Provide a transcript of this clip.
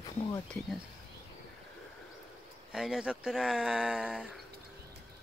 아픈 것 같아, 이 녀석. 야, 이 녀석들아.